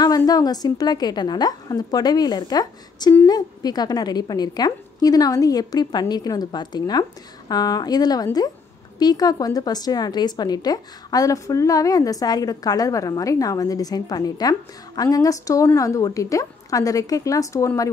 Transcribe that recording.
நான் வந்து அவங்க சிம்பிளாக கேட்டனால அந்த புடவையில் இருக்க சின்ன பீகாக்கை நான் ரெடி பண்ணியிருக்கேன். இது நான் வந்து எப்படி பண்ணியிருக்கேன்னு வந்து பார்த்தீங்கன்னா, இதில் வந்து பீகாக் வந்து ஃபஸ்ட்டு நான் ட்ரேஸ் பண்ணிவிட்டு அதில் ஃபுல்லாகவே அந்த சாரியோட கலர் வர்ற மாதிரி நான் வந்து டிசைன் பண்ணிட்டேன். அங்கங்கே ஸ்டோன் நான் வந்து ஒட்டிட்டு அந்த ரெக்கைக்கெலாம் ஸ்டோன் மாதிரி.